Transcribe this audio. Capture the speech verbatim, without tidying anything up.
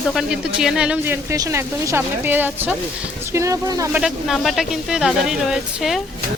দোকান কিন্তু GN handloom, GN creation একদমই সামনে পেয়ে যাচ্ছ। স্ক্রিনের ওপরে নাম্বারটা নাম্বারটা কিন্তু এই দাদারই রয়েছে।